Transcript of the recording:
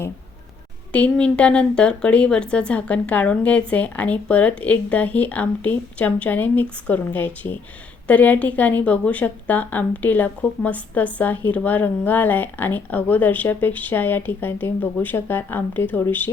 3 मिनिटांनंतर कढईवरचं झाकण काढून घ्यायचे आणि परत एकदा ही आमटी चमच्याने मिक्स करून घ्यायची. तर या ठिकाणी बघू शकता, आमटीला खूप मस्त असा हिरवा रंग आलाय आणि अगोदरच्यापेक्षा या ठिकाणी तुम्ही बघू शकाल, आमटी थोडीशी.